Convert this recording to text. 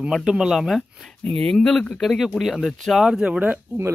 மட்டுமல்லாமல் நீங்கள் எங்களுக்கு கிடைக்கக்கூடிய அந்த சார்ஜை விட உங்களுக்கு.